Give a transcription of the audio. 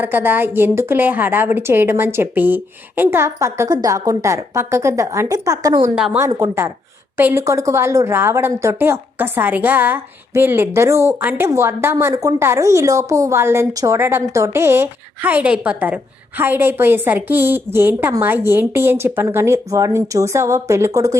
కదా, ఎందుకులే హడావిడి చేయడం అని చెప్పి ఇంకా పక్కకు దాక్కుంటారు. పక్కకు అంటే పక్కన ఉందామా అనుకుంటారు. పెళ్లి కొడుకు వాళ్ళు రావడంతో ఒక్కసారిగా వీళ్ళిద్దరూ అంటే వద్దాం అనుకుంటారు. ఈలోపు వాళ్ళని చూడడంతో హైడ్ అయిపోతారు. హైడ్ అయిపోయేసరికి ఏంటమ్మా ఏంటి అని చెప్పాను, కానీ వాడిని చూసావా పెళ్లి కొడుకు?